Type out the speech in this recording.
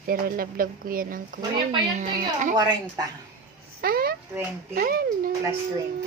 Pero love love ko yan ang kuya. 40. Ah, 20 ano? Plus 20.